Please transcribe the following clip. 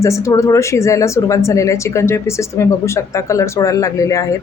जसं थोडं थोडं शिजायला सुरुवात झालेलं आहे. चिकनचे पीसेस तुम्ही बघू शकता, कलर सोडायला लागलेले आहेत.